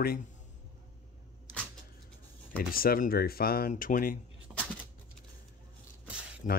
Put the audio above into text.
40, 87, very fine, 20,